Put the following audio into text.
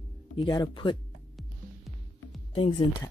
You got to put things into